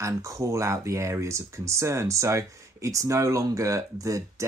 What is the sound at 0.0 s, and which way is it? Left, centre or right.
Speech, right.